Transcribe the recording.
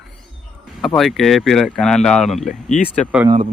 അപ്പോൾ ഈ KAPയുടെ കനാലിന്റെ ആണല്ലേ ഈ സ്റ്റെപ്പ് ഇറങ്ങുന്നിടത്ത്.